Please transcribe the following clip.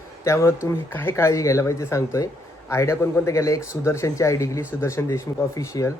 त्यामुळे तुम्ही काय काळजी घ्यायला पाहिजे सांगतोय. आयडिया कोणकोणत्या गेल्या? एक सुदर्शनची आयडी गेली, सुदर्शन देशमुख ऑफिशियल.